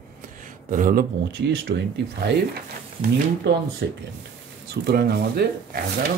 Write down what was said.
তাহলে হলো 25, 25 Newton second. সুতরাং আমাদের 11।